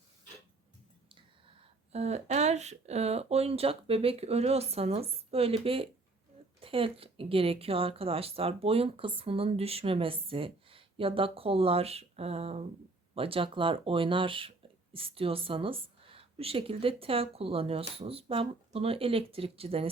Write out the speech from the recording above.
Eğer oyuncak bebek örüyorsanız böyle bir tel gerekiyor arkadaşlar. Boyun kısmının düşmemesi ya da kollar, bacaklar oynar istiyorsanız bu şekilde tel kullanıyorsunuz. Ben bunu elektrikçiden